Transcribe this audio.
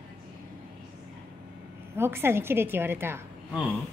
奥さんに綺麗って言われた。うん。